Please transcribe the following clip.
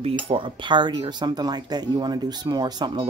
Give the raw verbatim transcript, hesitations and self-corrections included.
Be for a party or something like that, and you wanna do s'more, something a